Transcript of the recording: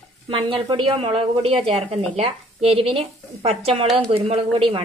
മഞ്ഞൾപ്പൊടിയോ മുളക് പൊടിയോ ചേർക്കുന്നില്ല. എരിവിന് പച്ചമുളകും കുരുമുളക് പൊടിയുമാണ്.